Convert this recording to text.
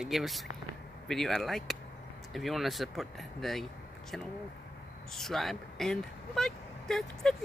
Give this video a like. If you want to support the channel, subscribe and like this video.